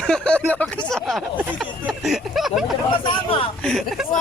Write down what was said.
Lakas ah. Kasama!